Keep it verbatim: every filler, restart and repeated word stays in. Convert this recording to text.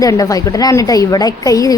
ഇതുണ്ട് ഫൈക്കുട്ടനാണ് കേട്ടോ ഇവിടെയൊക്കെ ഈ.